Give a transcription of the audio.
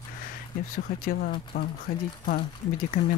Я все хотела походить по медикаментам.